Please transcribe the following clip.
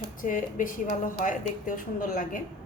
সবচেয়ে বেশি ভালো হয়, দেখতেও সুন্দর লাগে।